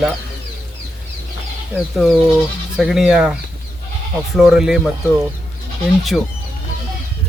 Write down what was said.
ಇವತ್ತು ಸಗಣಿಯ ಫ್ಲೋರಲ್ಲಿ ಮತ್ತು ಹೆಂಚು.